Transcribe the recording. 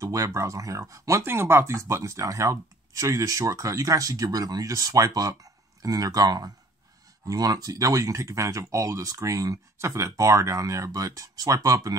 The web browser on here. One thing about these buttons down here, I'll show you this shortcut. You can actually get rid of them. You just swipe up and then they're gone. And you want to, that way you can take advantage of all of the screen, except for that bar down there. But swipe up and